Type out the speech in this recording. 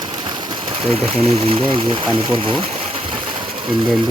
তো এই দেখেন, এই যে পানি পড়বো। ইন্ডিয়ান।